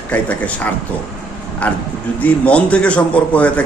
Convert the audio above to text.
থাকে স্বার্থ। আর যদি মন থেকে সম্পর্ক হয়ে থাকে।